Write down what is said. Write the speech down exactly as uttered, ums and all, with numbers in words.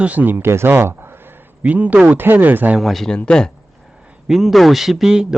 소스님께서 윈도우 텐을 사용하시는데 윈도우 십이.